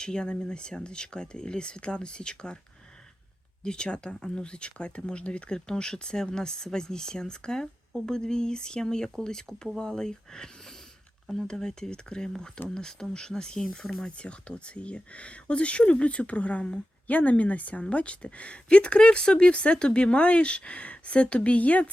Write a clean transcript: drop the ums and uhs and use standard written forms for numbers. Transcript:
Чи Яна Мінасян, зачекайте, или Світлану Січкар. Дівчата, а ну зачекайте, можна відкрити, тому що це у нас Вознесенська, обидві її схеми, я колись купувала їх. А ну давайте відкриємо, хто у нас, тому що у нас є інформація, хто це є. От за що люблю цю програму. Яна Мінасян, бачите? Відкрив собі, все тобі маєш, все тобі є.